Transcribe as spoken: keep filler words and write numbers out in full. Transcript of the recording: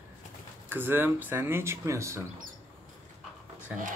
Kızım sen niye çıkmıyorsun? Sen.